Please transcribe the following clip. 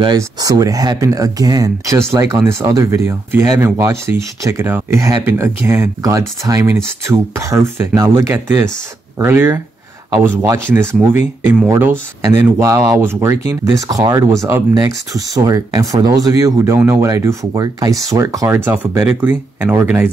Guys, so it happened again, just like on this other video. If you haven't watched it, you should check it out. It happened again. God's timing is too perfect. Now look at this. Earlier, I was watching this movie, Immortals, and then while I was working, this card was up next to sort. And for those of you who don't know what I do for work, I sort cards alphabetically and organize.